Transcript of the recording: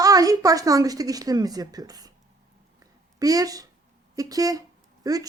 Aynı ilk başlangıçtaki işlemimizi yapıyoruz. 1, 2, 3.